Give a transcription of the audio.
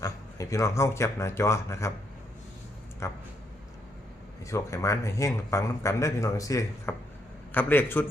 อ่ะให้พี่น้องเฮาแคปหน้าจอนะครับ ครับ ให้โชคให้มันให้เฮงปังน้ำกันได้อพี่น้องซี่ครับ ครับเลขชุด